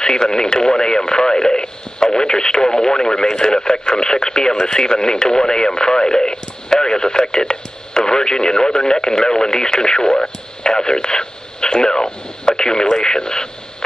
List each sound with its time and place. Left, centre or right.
0.0 s speech: left